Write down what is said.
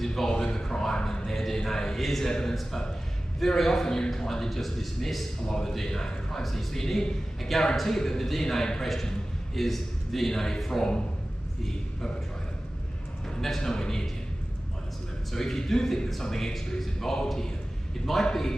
Involved in the crime and their DNA is evidence, but very often you're inclined to just dismiss a lot of the DNA in the crime scene. So you need a guarantee that the DNA in question is DNA from the perpetrator. And that's nowhere near 10 minus 11. So if you do think that something extra is involved here, it might be